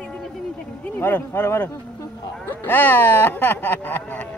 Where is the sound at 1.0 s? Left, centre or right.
Left.